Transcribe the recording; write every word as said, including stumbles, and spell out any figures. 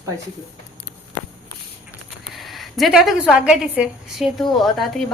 যেহেতু এত কিছু আগাই দিছে, সেহেতু তাড়াতাড়ি।